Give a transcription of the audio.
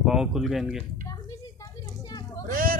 पाँव खुल गए इनके।